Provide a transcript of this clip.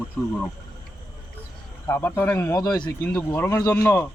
প্রচুর গরম। খাবারটা অনেক মজা হয়েছে, কিন্তু গরমের জন্য।